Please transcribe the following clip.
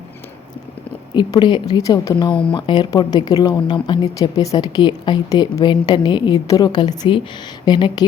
ఇప్పుడే reach అవుతున్నామమ్మా, airport దగ్గరలో ఉన్నాం అని చెప్పేసరికి అయితే వెంటనే ఇద్దరూ కలిసి వెనక్కి.